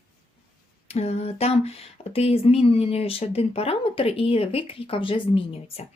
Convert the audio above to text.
Там ти змінюєш один параметр, і викрійка вже змінюється.